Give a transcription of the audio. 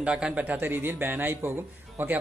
ഉണ്ടാക്കാൻ പറ്റാത്ത രീതിയിൽ ബാനായി പോകും. ഓക്കെ.